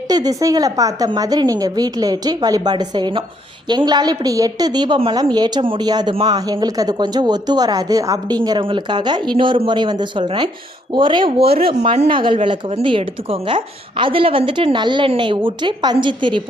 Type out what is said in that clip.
8 திசைகளை பார்த்த மாதிரி நீங்கள் வீட்டில் ஏற்றி வழிபாடு செய்யணும். எங்களால் இப்படி 8 தீபமெல்லாம் ஏற்ற முடியாதுமா, எங்களுக்கு அது கொஞ்சம் ஒத்து வராது அப்படிங்கிறவங்களுக்காக இன்னொரு முறை வந்து சொல்கிறேன். ஒரே ஒரு மண் அகல் விளக்கு வந்து எடுத்துக்கோங்க. அதில் வந்துட்டு நல்லெண்ணெய் ஊற்றி பஞ்சுத்திரி.